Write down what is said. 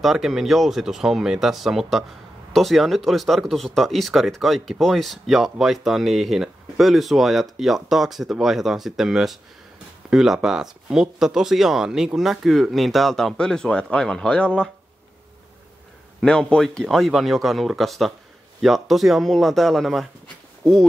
Tarkemmin jousitushommiin tässä, mutta tosiaan nyt olisi tarkoitus ottaa iskarit kaikki pois ja vaihtaa niihin pölysuojat ja taakse vaihdetaan sitten myös yläpäät. Mutta tosiaan, niin kuin näkyy, niin täältä on pölysuojat aivan hajalla. Ne on poikki aivan joka nurkasta. Ja tosiaan mulla on täällä nämä uudet.